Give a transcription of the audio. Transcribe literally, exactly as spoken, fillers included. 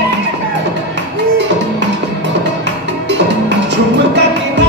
झुमका।